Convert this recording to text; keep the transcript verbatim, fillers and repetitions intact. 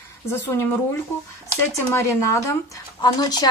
Засунем рульку с этим маринадом. Оно